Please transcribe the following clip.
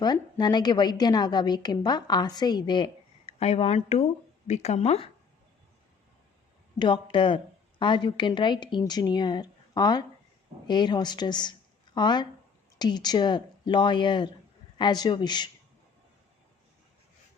One, ನನಗೆ ವೈದ್ಯನಾಗಬೇಕೆಂಬ ಆಸೆ ಇದೆ. I want to become a doctor, or you can write engineer or air hostess or teacher, lawyer, as you wish.